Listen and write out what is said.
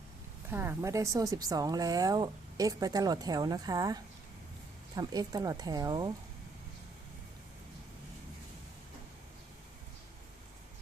ค่ะเมื่อได้โซ่ 12 แล้ว x ไปตลอดแถวนะคะ ทำ x ตลอดแถว